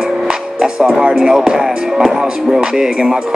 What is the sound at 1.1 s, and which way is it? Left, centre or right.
Music, centre.